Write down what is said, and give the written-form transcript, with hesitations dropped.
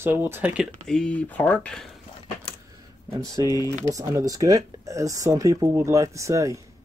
So we'll take it apart and see what's under the skirt, as some people would like to say.